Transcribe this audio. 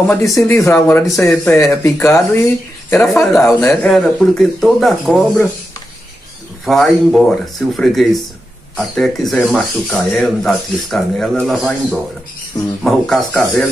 De se livrar, uma hora de ser picado e era fatal, né? Era, porque toda cobra vai embora. Se o freguês até quiser machucar ela, dar trisca nela, ela vai embora. Mas o cascavel,